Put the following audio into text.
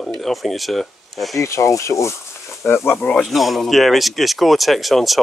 I think it's a butyl sort of rubberised nylon. Yeah, it's Gore-Tex on top.